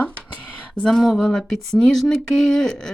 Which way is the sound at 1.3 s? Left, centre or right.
Centre.